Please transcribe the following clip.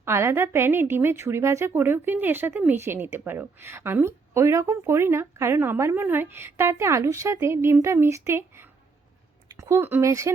আলাদা প্যানে ডিমের ঝুরি ভাজা করেও কিন্তু এর সাথে মিশিয়ে নিতে পারো। আমি ওই রকম করি না, কারণ আমার মনে হয় তাতে আলুর সাথে ডিমটা মিশতে খুব মেশে।